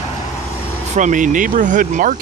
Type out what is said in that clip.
From a neighborhood market.